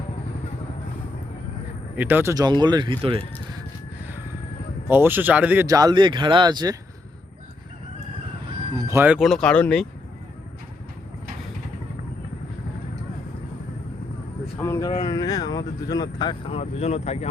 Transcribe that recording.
এটা হচ্ছে জঙ্গলের ভিতরে, অবশ্য চারিদিকে জাল দিয়ে ঘেরা আছে, ভয়ের কোনো কারণ নেই। সামান কারণে আমাদের দুজনের থাক, আমরা দুজনও থাকি।